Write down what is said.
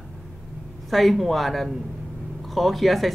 ໃສ່ຫົວນັ້ນ ຄໍເຄຍໃສ່